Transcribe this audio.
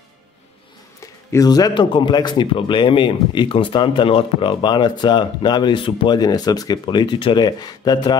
Izuzetno kompleksni problemi i konstantan otpor Albanaca naveli su pojedine srpske političare da traže